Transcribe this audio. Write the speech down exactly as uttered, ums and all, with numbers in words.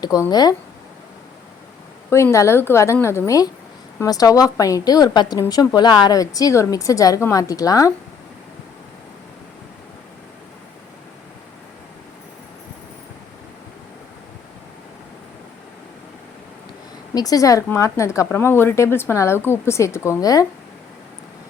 விட்டுக்கோங்க. இப்போ இந்த அளவுக்கு வதங்கினதுமே நம்ம ஸ்டவ் ஆஃப் பண்ணிவிட்டு ஒரு பத்து நிமிஷம் போல் ஆற வச்சு இது ஒரு மிக்சர் ஜாருக்கு மாற்றிக்கலாம். மிக்சர் ஜாருக்கு மாற்றினதுக்கப்புறமா ஒரு டேபிள் ஸ்பூன் அளவுக்கு உப்பு சேர்த்துக்கோங்க.